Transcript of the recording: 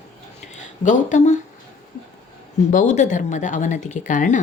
ಗೌತಮ ಬೌದ್ಧ ಧರ್ಮದ ಅವನತಿಗೆ ಕಾರಣ.